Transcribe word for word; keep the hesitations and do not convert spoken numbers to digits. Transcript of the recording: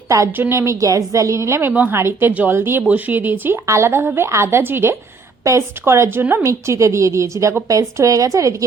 তার জন্য আমি গ্যাস জ্বালিয়ে নিলাম এবং হাঁড়িতে জল দিয়ে বসিয়ে দিয়েছি। আলাদাভাবে আদা জিরে পেস্ট করার জন্য মিক্সিতে দিয়ে দিয়েছি। দেখো, পেস্ট হয়ে গেছে। আর এদিকে।